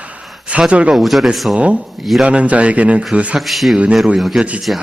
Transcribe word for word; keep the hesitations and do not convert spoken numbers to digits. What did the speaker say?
사 절과 오 절에서 일하는 자에게는 그 삯이 은혜로 여겨지지.